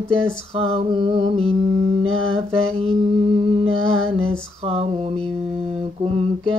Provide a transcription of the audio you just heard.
تسخروا منا فإنا نسخر منكم.